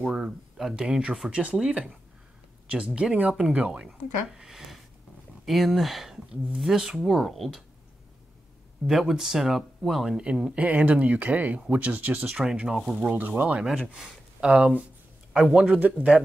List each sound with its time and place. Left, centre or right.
0.1 s speech: centre
3.0 s speech: centre
3.8 s speech: centre
8.8 s speech: centre; by 12.3 s right
12.3 s speech: centre
12.9 s speech: right
13.9 s speech: centre
15.8 s speech: right